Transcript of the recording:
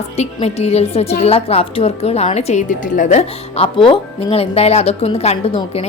Plastic materials വെച്ചിട്ടുള്ള craft വർക്കുകളാണ് ചെയ്തിട്ടുള്ളത്. അപ്പോൾ നിങ്ങൾ എന്തായാലും അതൊക്കെ ഒന്ന് കണ്ടു നോക്കണേ.